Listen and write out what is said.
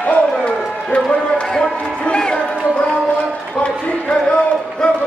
Holder, your winner at 22 seconds of round one by TKO.